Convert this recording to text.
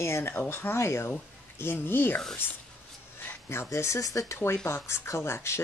In Ohio in years. Now this is the Toybox collection.